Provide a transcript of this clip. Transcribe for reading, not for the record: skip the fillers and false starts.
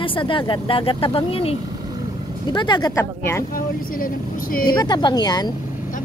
Nasa dagat, dagat tabang yan eh. Di ba dagat tabang yan? Nakahuli sila ng pusit. Di ba tabang yan?